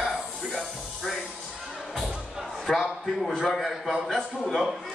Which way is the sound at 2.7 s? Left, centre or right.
Centre.